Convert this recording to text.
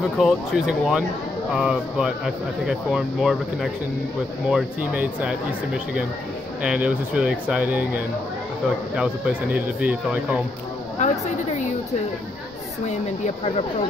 Difficult choosing one, but I think I formed more of a connection with more teammates at Eastern Michigan, and it was just really exciting, and I feel like that was the place I needed to be. It felt like home. How excited are you to swim and be a part of a program?